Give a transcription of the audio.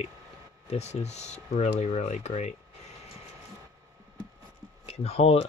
This is really, really great. Can hold.